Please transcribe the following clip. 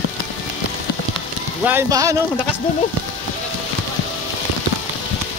Wala yung baha, no? Lakas doon, no?